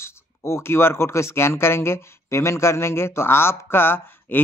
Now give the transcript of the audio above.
वो QR code को scan करेंगे, पेमेंट कर देंगे, तो आपका।